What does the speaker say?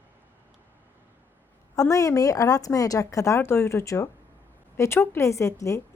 Ana yemeği aratmayacak kadar doyurucu ve çok lezzetli.